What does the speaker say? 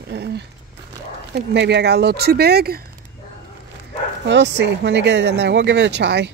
I think maybe I got a little too big. We'll see when you get it in there. We'll give it a try.